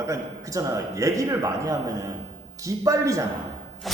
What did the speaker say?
약간 그잖아. 얘기를 많이 하면은 기빨리잖아.